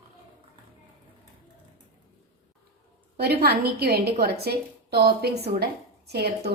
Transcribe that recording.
ഒരു ഭംഗിക്ക് വേണ്ടി കുറച്ച് ടോപ്പിംഗ്സ് കൂടെ ചേർത്ത്.